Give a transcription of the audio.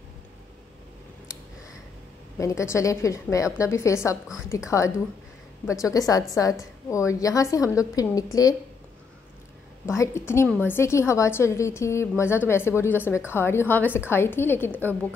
मैंने कहा चलें फिर मैं अपना भी फेस आपको दिखा दूँ बच्चों के साथ साथ। और यहाँ से हम लोग फिर निकले। बाहर इतनी मज़े की हवा चल रही थी, मज़ा तो मैं ऐसे बोल रही हूँ जैसे मैं खा रही हूँ, हाँ वैसे खाई थी लेकिन वो।